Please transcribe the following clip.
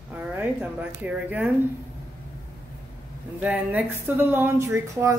All right, I'm back here again. And then next to the laundry closet.